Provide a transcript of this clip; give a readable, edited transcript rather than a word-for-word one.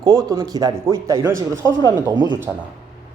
또는 기다리고 있다. 이런 식으로 서술하면 너무 좋잖아.